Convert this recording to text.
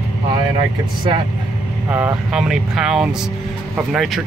And I could set how many pounds of nitrogen.